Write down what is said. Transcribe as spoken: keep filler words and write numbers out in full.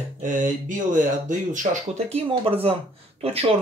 э, белые отдают шашку таким образом, то черные